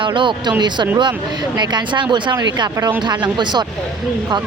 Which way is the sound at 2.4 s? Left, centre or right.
Right.